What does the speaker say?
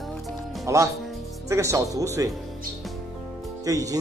好了，这个小竹笋就已经。